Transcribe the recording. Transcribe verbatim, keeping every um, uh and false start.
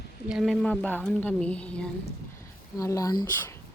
Yan, may mga baon kami. Yan. Mga lunch.